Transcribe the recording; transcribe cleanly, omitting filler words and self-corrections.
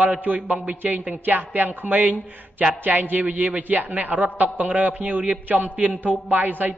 ជួយបងប៊ីចេងទាំងចាស់ទាំងក្មេង ចាត់ចែងជាវិយាវិជ្ជៈអ្នករត់តុកពង្រើភ្ញៀវ រៀបចំទៀនធូបបាយសី។